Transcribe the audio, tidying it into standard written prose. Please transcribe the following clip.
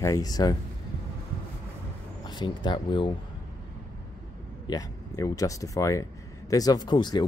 So I think that will, yeah, it will justify it. There's of course little